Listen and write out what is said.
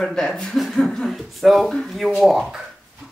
That. So you walk.